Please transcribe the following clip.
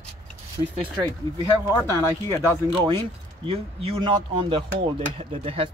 So stay straight. If you have hard time like here, doesn't go in, you're not on the hole that has.